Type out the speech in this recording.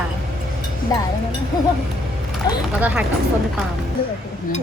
ด่าแล้วนะ ก็จะทานกับส้มตำ